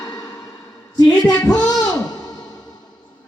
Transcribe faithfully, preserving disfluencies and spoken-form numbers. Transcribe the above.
চেয়ে দেখো।